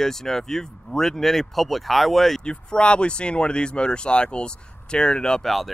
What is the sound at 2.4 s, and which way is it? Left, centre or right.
Speech, centre.